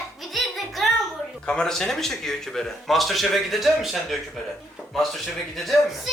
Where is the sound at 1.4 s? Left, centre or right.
Centre.